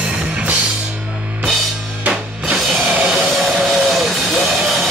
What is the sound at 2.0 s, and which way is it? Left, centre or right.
Music, centre.